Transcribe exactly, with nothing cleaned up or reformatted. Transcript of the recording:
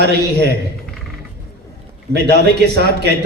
रही है। मैं दावे के साथ कहता।